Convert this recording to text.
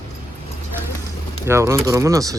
Yavrunun durumu nasıl?